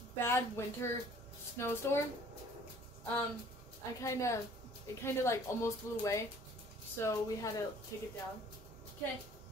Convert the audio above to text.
Bad winter snowstorm, it kind of like almost blew away, so we had to take it down. Okay.